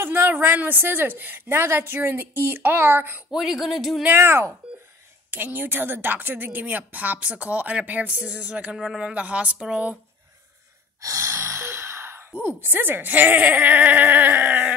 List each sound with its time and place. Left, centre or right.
0.0 s a woman's voice: right
3.3 s speech: centre
4.0 s a woman's voice: right
11.0 s speech: right; by 14.7 s centre